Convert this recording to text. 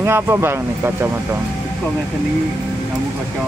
Ngapa Bang nih kacamata? Kok ngeten iki namu kaca.